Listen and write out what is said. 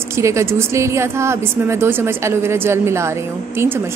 खीरे का जूस ले लिया था। अब इसमें मैं 2 चम्मच aloe vera gel मिला रही हूँ, 3 चम्मच।